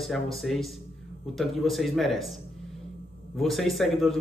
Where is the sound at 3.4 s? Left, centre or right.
Centre.